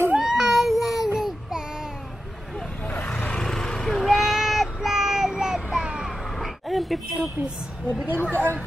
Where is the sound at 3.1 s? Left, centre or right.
Left.